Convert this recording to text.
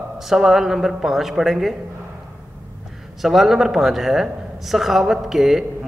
सवाल नंबर 5 पढ़ेंगे। सवाल नंबर 5 है, सखावत के।